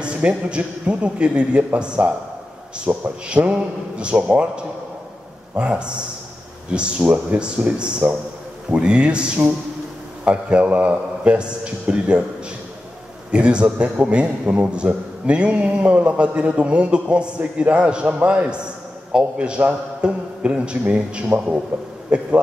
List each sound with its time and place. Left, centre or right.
0.0 s a man's voice: right
13.3 s a man's voice: centre